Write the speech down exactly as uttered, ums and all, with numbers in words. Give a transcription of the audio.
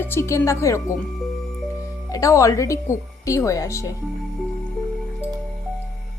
Chicken দেখো এরকম, এটাও অলরেডি কুকডই হয়ে আসে।